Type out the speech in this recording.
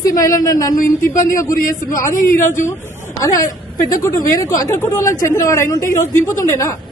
మహిళ నన్ను ఇంత ఇబ్బందిగా గురి చేస్తున్నారు. అదే ఈ రోజు అదే పెద్ద కుటుంబం వేరే అగ్ర కుటుంబాలకు చెందినవాడు అయిన ఉంటే ఈ రోజు దింపుతుండేనా?